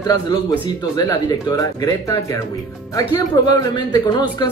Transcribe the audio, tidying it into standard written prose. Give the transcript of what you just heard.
Detrás de los huesitos de la directora Greta Gerwig, a quien probablemente conozcas.